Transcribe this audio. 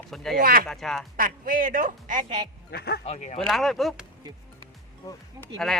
สนใจอยากดูกาชา ตัดเวดูแอคแท็ก โอเค เปิดหลังเลยปุ๊บ อะไร